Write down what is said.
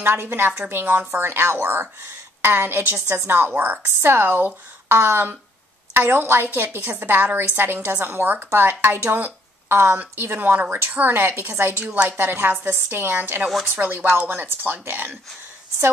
Not even after being on for an hour, and it just does not work. So, I don't like it because the battery setting doesn't work, but I don't even want to return it because I do like that it has this stand and it works really well when it's plugged in. So